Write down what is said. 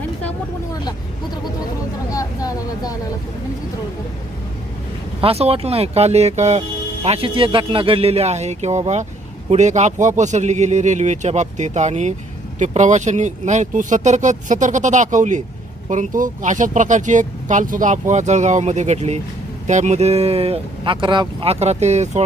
ह्यांचा मोठमोठे ओरडला, उतर उतर उतर उतर, जा लागला, जा लागला, ह्यांनीच उतरवलं. असं वाटलं नाही काल एक अशीच एक घटना घडलेली आहे की बाबा पुढे एक अफवा पसरली गेली रेल्वेच्या बाबतीत आणि ते प्रवाशांनी नाही तू सतर्कता दाखवली, परंतु अशाच प्रकारची एक कालसुद्धा अफवा जळगावामध्ये घडली. त्यामध्ये 11 ते 16.